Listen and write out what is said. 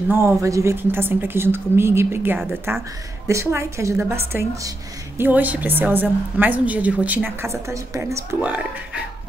Nova, de ver quem tá sempre aqui junto comigo e obrigada, tá? Deixa o like, ajuda bastante. E hoje, preciosa, mais um dia de rotina, a casa tá de pernas pro ar.